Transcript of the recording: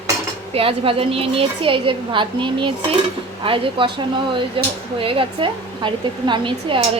পেঁয়াজ ভাজা নিয়ে নিয়েছি, এই যে ভাত নিয়ে নিয়েছি, আর এই যে কষানো ওই যে হয়ে গেছে, হাঁড়িতে একটু নামিয়েছি। আর